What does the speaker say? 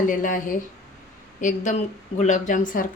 झालेला आहे, एकदम गुलाबजामसारखा.